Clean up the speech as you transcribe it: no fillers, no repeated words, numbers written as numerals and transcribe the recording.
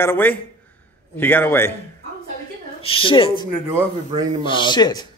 Got away? He got away. Shit. Open the door, we bring them out. Shit.